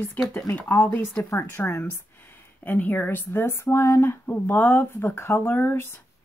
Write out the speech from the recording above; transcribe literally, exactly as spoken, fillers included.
She's gifted me all these different trims. And here's this one. Love the colors.